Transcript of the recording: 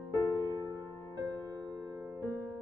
(no speech)